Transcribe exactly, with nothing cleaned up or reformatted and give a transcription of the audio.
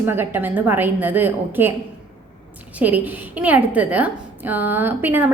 പശ്ചിമഘട്ടം എന്ന് പറയുന്നത്. ഓക്കെ, ശരി. ഇനി അടുത്തത് പിന്നെ നമ്മൾ.